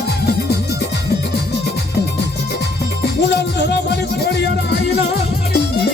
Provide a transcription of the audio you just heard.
કુંડલ ધરા મારી ખોડિયાર આઈના.